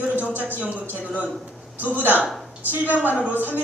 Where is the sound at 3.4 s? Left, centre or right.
Right.